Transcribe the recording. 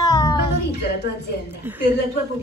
Valorizza la tua azienda per la tua.